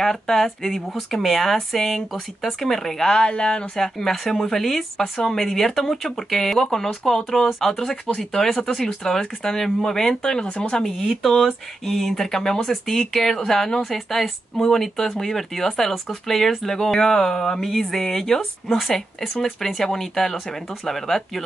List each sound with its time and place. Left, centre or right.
0.0 s speech: centre
3.3 s speech: left
3.8 s speech: centre
7.9 s speech: centre
11.8 s speech: centre